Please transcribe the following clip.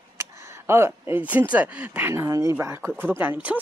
진짜 나는 이봐 구독자님.